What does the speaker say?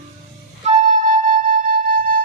(no speech)